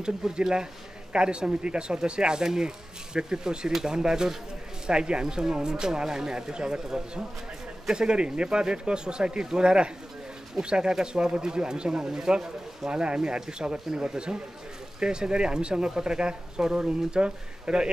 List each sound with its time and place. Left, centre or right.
0.3 s speech: right